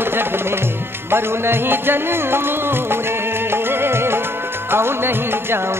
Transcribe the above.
जग में मरू नहीं जन्मू रे, आऊं नहीं जाऊं।